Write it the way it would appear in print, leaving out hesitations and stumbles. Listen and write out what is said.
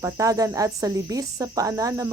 Kapatagan at sa libis sa paanan ng.